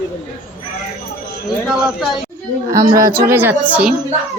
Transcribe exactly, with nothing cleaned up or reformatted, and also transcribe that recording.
আমরা চলে যাচ্ছি।